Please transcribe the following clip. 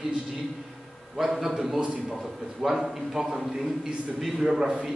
PhD, not the most important, but one important thing is the bibliography.